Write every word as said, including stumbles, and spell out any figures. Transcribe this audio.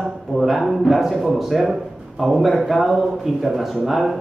Podrán darse a conocer a un mercado internacional.